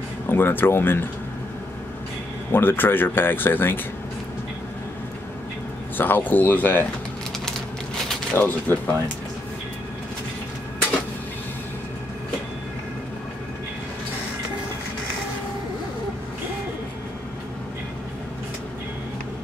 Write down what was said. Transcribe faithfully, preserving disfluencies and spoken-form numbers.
I'm gonna throw them in one of the treasure packs, I think. So how cool is that? That was a good find.